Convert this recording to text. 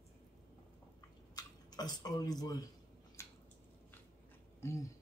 That's olive oil.